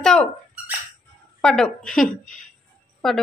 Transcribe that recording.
పడ్డావు పడ్డావు.